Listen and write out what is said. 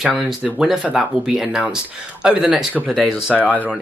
Challenge. The winner for that will be announced over the next couple of days or so, either on